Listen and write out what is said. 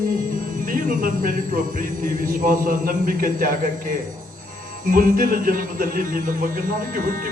ನೀನು ನನ್ನ ಮೇಲಿಟ್ಟಿರುವ ಪ್ರೀತಿ, ವಿಶ್ವಾಸ, ನಂಬಿಕೆ, ತ್ಯಾಗಕ್ಕೆ ಮುಂದಿನ ಜನ್ಮದಲ್ಲಿ ನಿನ್ನ ಮಗನಾಗಿ ಹುಟ್ಟಿ.